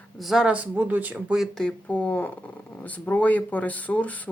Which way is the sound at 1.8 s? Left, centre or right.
Left.